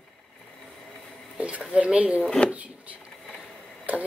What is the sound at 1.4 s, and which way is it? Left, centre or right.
Speech, right.